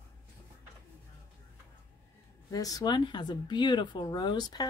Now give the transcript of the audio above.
This one has a beautiful rose petal.